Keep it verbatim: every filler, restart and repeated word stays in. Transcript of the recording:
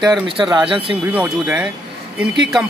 Mister Rajan Singh भी मौजूद हैं। इनकी कंपनी।